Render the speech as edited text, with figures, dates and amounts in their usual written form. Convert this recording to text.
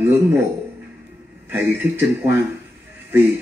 Ngưỡng mộ thầy Thích Chân Quang vì.